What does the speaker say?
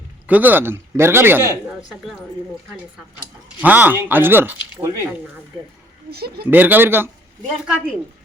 काय काय खातात? बेरका बी खातात? सगळं मोठाले साप खातात. हा, अजगर. अजगर. बेरका बिरका? बेडका पिन.